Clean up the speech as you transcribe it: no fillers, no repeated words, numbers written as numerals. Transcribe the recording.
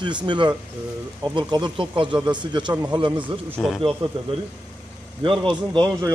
İsmiyle Abdülkadir Topkaç Caddesi geçen mahallemizdir. Üç katlı afet evleri. Diyargaz'ın daha önce